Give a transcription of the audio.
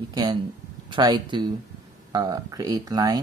You can try to create lines.